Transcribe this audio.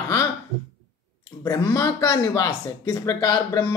ब्रह्मा का निवास है। किस प्रकार ब्रह्मा?